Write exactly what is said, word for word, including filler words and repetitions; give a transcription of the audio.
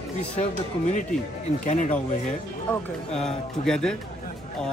We serve the community in Canada over here. Okay. Uh, together.